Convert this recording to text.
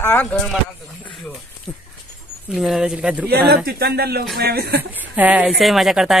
ᱪᱮᱫ ᱞᱮᱠᱟᱭ ᱫᱩᱲᱩᱵ ᱠᱟᱱᱟ। ये लोग चंदन लोग। हाँ, ऐसे ही मजा करता है।